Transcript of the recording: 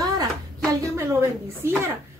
Que alguien me lo bendiciera.